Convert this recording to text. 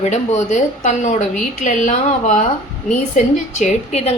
விடும்போது தன்னோட வீட்டிலெல்லாம் அவ நீ செஞ்ச சேட்டிதங்கள்.